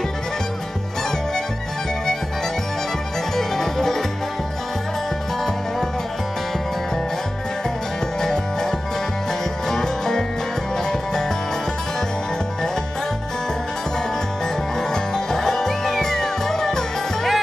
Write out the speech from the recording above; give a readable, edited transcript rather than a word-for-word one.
(no speech)